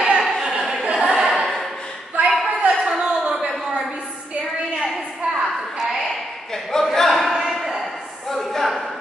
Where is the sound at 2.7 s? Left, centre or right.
Centre.